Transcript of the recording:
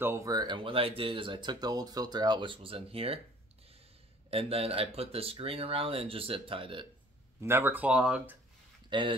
Over, and what I did is I took the old filter out, which was in here, and then I put the screen around and just zip tied it. Never clogged, and it